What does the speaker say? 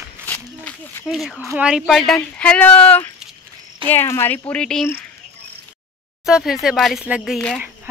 ये देखो हमारी पलटन, हेलो, ये है हमारी पूरी टीम। तो फिर से बारिश लग गई है।